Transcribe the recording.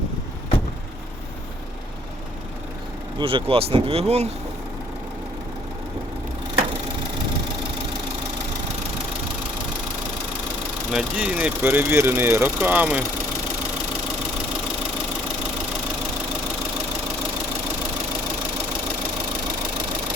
Дуже класний двигун. Надійний, перевірений роками.